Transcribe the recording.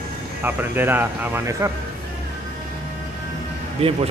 Aprender a manejar. Bien, pues.